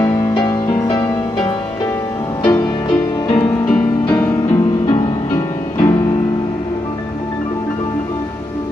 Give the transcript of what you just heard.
(no speech)